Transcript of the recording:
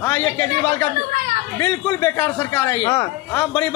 हाँ, ये केजरीवाल का बिल्कुल बेकार सरकार है ये। हाँ, बड़ी।